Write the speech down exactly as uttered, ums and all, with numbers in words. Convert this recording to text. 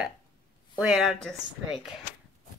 Wait, I'm just like.